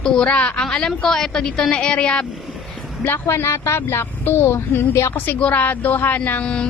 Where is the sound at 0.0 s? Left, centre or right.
Centre.